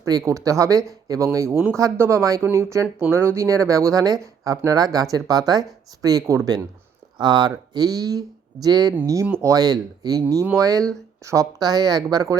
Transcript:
Spray করতে হবে এবং এই অনুখাদ্য বা মাইক্রোনিউট্রিয়েন্ট 15 দিনের ব্যবধানে আপনারা গাছের পাতায় স্প্রে করবেন। আর এই যে নিম অয়েল, এই নিম অয়েল সপ্তাহে একবার করে।